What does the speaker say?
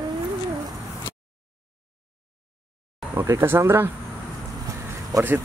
Ok, Cassandra. Ahora sí.